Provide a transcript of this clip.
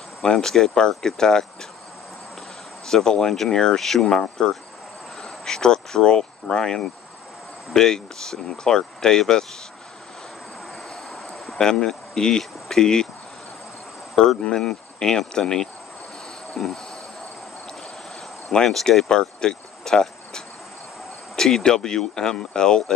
Landscape architect, civil engineer Schumacher, structural Ryan Biggs and Clark Davis, MEP Erdman Anthony, landscape architect TWMLA.